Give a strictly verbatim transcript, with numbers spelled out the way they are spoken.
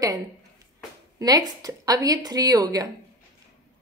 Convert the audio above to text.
Ten. Next अब ये three हो गया।